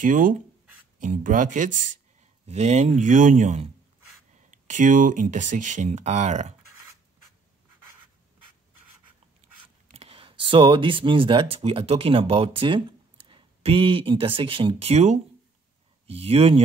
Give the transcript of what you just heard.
Q in brackets, then union Q intersection R. So this means that we are talking about P intersection Q union.